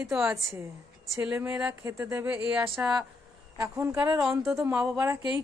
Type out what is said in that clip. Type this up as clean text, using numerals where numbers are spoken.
তো আছে, ছেলেমেয়েরা খেতে দেবে এই আশা এখনকারের অন্তত মা বাবারা কেই।